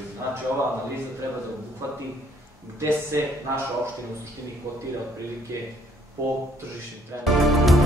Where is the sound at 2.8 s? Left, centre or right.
Right.